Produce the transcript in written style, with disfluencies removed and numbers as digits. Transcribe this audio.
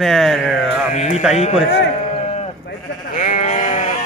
আমি এটাই করেছি।